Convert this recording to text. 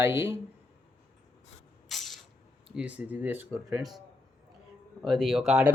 అయ్యి ఈ స్థితికి తెచ్చుకోరు ఫ్రెండ్స్. అది ఒక ఆడ.